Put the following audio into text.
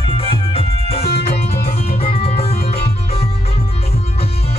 (no speech)